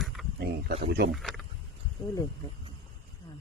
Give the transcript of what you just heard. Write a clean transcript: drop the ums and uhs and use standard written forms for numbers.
นี่ครับท่านผู้ชม อุ้ยเลย